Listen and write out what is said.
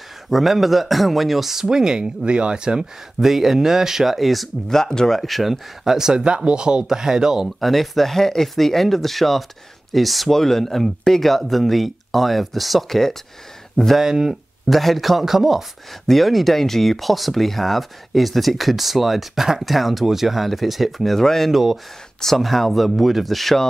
Remember that when you're swinging the item, the inertia is that direction, so that will hold the head on. And if the end of the shaft is swollen and bigger than the eye of the socket, then the head can't come off. The only danger you possibly have is that it could slide back down towards your hand if it's hit from the other end, or somehow the wood of the shaft